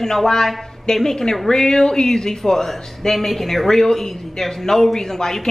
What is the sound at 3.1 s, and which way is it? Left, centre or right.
A man's voice, centre.